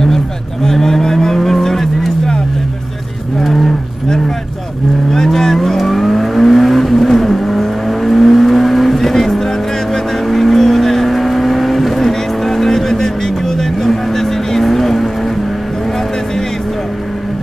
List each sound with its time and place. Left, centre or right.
0.7 s cattle: centre
1.0 s vehicle: centre
5.1 s vehicle: centre
5.7 s vehicle: centre